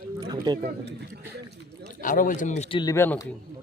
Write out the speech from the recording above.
ওটাই তো। আরো বলছে মিষ্টি লিবে নাকি?